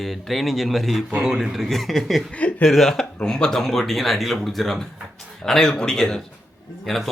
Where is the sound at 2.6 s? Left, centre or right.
Centre.